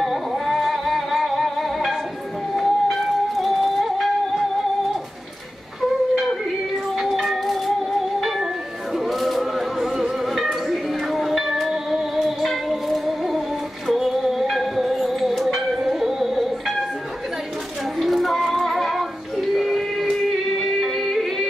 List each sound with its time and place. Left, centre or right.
0.0 s music: centre
7.0 s music: centre
8.9 s a sound: centre
10.3 s music: centre
17.9 s child singing: centre
19.5 s a sound: centre
20.8 s music: centre